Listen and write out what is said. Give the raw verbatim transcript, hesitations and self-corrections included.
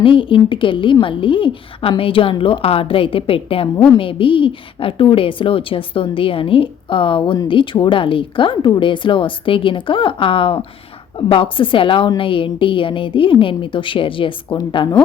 ఇంటికి వెళ్ళి మళ్ళీ అమెజాన్లో ఆర్డర్ అయితే పెట్టాము. మేబీ టూ డేస్లో వచ్చేస్తుంది అని ఉంది, చూడాలి. ఇక టూ డేస్లో వస్తే గినక ఆ బాక్సెస్ ఎలా ఉన్నాయి ఏంటి అనేది నేను మీతో షేర్ చేసుకుంటాను.